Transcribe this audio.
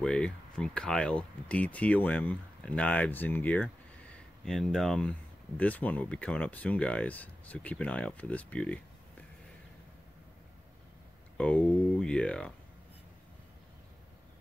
Way from Kyle, DTOM Knives and Gear. And this one will be coming up soon, guys, so keep an eye out for this beauty. Oh yeah.